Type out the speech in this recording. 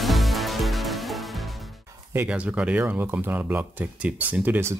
Hey guys, Ricardo here and welcome to another Blog Tech Tips. In today's